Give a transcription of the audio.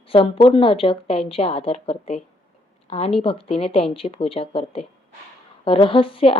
संपूर्ण जग त्यांचे आदर करते आणि भक्तीने त्यांची पूजा करते. रहस्य.